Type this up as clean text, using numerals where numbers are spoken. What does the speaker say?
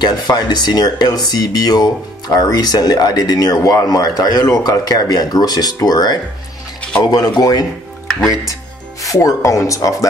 You can find this in your LCBO or recently added in your Walmart or your local Caribbean grocery store, right? And we're going to go in with 4 ounces of